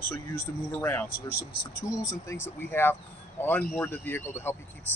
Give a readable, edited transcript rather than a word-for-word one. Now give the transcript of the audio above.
Also use to move around. So there's some tools and things that we have on board the vehicle to help you keep